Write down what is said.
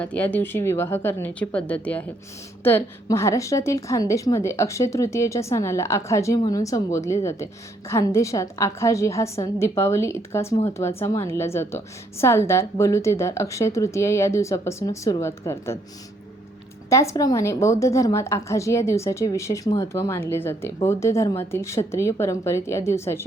या दिवशी विवाह करण्याची पद्धती आहे. तर महाराष्ट्रातील खानदेशमध्ये अक्षय तृतीयेच्या सणाला आखाजी म्हणून संबोधले जाते. खानदेशात आखाजी हा सण दीपावली इतकाच महत्त्वाचा मानला जातो. सालदार, बलुतेदार अक्षय तृतीया या दिवसापासूनच सुरुवात करतात. त्याचप्रमाणे बौद्ध धर्मात आखाजी या दिवसाचे विशेष महत्त्व मानले जाते. बौद्ध धर्मातील क्षत्रिय परंपरेत या दिवसाचे.